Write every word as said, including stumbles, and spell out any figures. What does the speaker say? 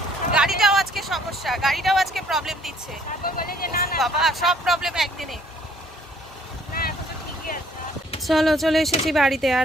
গাড়িটাও আজকে সমস্যা, গাড়িটাও আজকে প্রবলেম দিচ্ছে। বাবা, সব প্রবলেম একদিনে। চলো, চলে এসেছি বাড়িতে। আর।